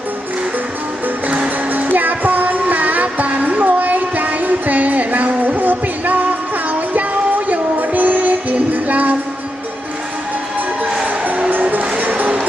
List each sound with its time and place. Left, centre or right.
1.9 s music: right
10.8 s music: right
11.5 s music: right